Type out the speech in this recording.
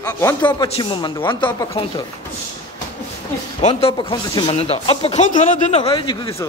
아, 원투 아빠 치면 맞는다. 원투 아빠 카운터. 원투 아빠 카운터 치면 맞는다. 아빠 카운터 하나 더 나가야지 거기서.